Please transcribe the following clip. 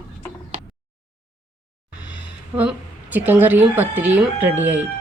അപ്പം ചിക്കൻ കറിയും പത്തിരിയും റെഡിയായി.